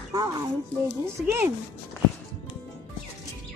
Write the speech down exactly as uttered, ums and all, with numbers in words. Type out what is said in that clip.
Now I will play this game.